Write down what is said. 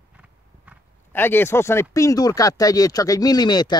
Egész hosszan egy pindurkát tegyél, csak egy milliméter.